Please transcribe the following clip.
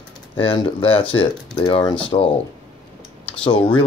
And that's it. They are installed. So really